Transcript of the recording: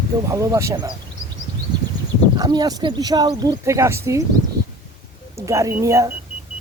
কেউ ভালোবাসে না। আমি আজকে বিশাল দূর থেকে আসছি গাড়ি নিয়ে।